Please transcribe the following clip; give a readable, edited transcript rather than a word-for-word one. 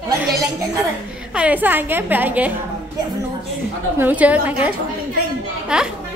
និយាយឡើងចេញមក ហើយដោយសារគេពាក់អីគេ ពាក់ស្នូជើង ស្នូជើងណាគេ ហ៎?